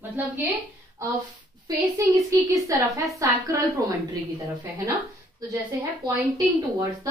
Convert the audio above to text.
मतलब ये फेसिंग इसकी किस तरफ है, सैक्रल प्रोमेंट्री की तरफ है ना। तो जैसे है pointing towards the